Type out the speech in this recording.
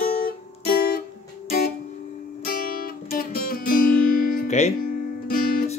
Ok?